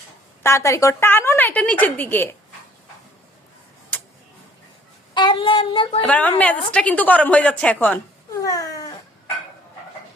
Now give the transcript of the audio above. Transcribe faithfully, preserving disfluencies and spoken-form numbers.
তাড়াতাড়ি কর, টানো না এটা নিচের দিকে। এমনি এমনি করে। এবার আমার মেজাজটা কিন্তু গরম হয়ে যাচ্ছে এখন। না।